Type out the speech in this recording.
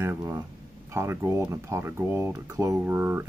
Have a pot of gold and a pot of gold, a clover,